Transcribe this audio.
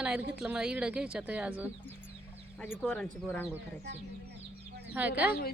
नाही घेतलं मला, इडं घ्यायच्यात आहे अजून. माझी पोरांची पोर आंघोळ करायची. हाय का?